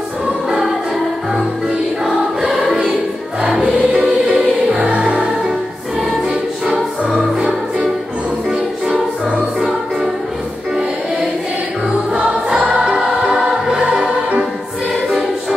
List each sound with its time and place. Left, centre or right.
3.3 s music: right
6.6 s music: right
12.4 s music: right